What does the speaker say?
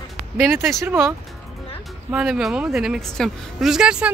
Beni taşır mı o? Ben de bilmiyorum ama denemek istiyorum. Rüzgar sen